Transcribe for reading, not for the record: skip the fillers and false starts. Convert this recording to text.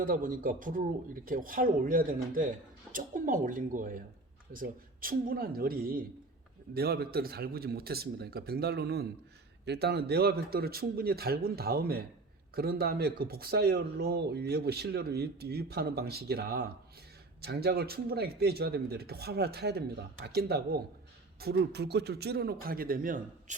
그러다 보니까 불을 이렇게 활 올려야 되는데 조금만 올린 거예요. 그래서 충분한 열이 내화백돌을 달구지 못했습니다. 그러니까 벽난로는 일단은 내화백돌을 충분히 달군 다음에 그런 다음에 그 복사열로 외부 실내로 유입하는 방식이라 장작을 충분하게 떼줘야 됩니다. 이렇게 활활 타야 됩니다. 아낀다고 불꽃을 줄여놓고 하게 되면.